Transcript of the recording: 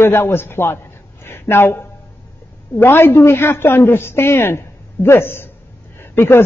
That was plotted. Now, why do we have to understand this? Because